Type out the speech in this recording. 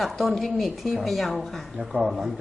ดับต้นเทคนิคที่พะเยาค่ะ แล้วก็หลัง